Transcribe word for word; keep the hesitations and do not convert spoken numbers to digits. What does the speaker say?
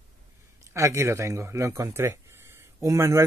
Aquí lo tengo, lo encontré. Un manual.